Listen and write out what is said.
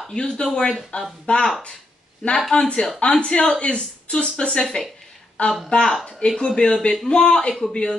Use the word about, not until. Until is too specific. About. It could be a bit more, it could be a